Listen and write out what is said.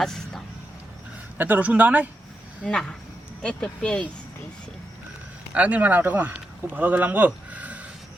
ভাজতাম। এত রসুন দাও নাই? না, এতে পেঁয়াজ দিয়েছি। আরেকদিন বানাও ঠাকুমা, খুব ভালো গেলাম গো।